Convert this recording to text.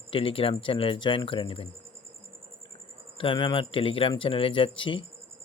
Telegram চ্যানেলে join করে নেবেন। তো আমি আমার টেলিগ্রাম চ্যানেলে যাচ্ছি।